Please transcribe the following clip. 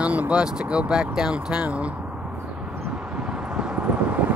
On the bus to go back downtown.